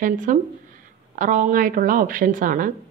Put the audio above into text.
ഓപ്ഷൻസും wrong ആയിട്ടുള്ള options ആണ്.